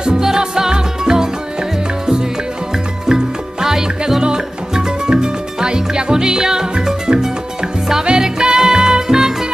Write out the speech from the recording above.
Destrozando mi ilusión. Ay, qué dolor, ay, qué agonía, saber que me